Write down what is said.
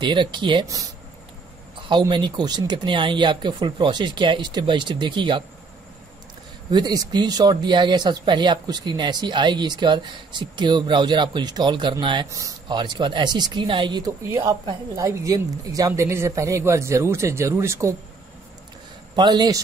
दे रखी है। How many question कितने आएंगे आपके, फुल प्रोसेस क्या है, step by step देखिएगा। विद स्क्रीनशॉट दिया गया। सबसे पहले आपको स्क्रीन ऐसी आएगी, इसके बाद सिक्योर ब्राउजर आपको इंस्टॉल करना है और इसके बाद ऐसी स्क्रीन आएगी। तो ये आप live exam देने से पहले एक बार ज़रूर से ज़रूर इसको पढ़ लें।